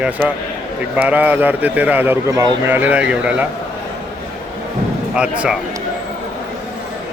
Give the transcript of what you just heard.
असा एक 12,000 ते 13,000 रुपये भाव मिळालेला आहे घेवड्याला आजचा.